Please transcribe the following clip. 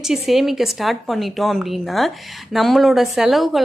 சேமிக்க ஸ்டார்ட் பண்ணிட்டோம் அப்படின்னா நம்மளோட செலவுகள்.